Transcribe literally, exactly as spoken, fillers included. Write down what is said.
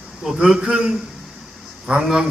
또 더 큰 관광.